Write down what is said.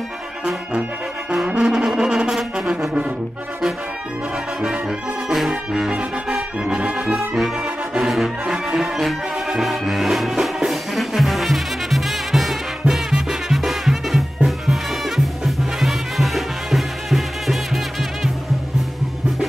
(no speech)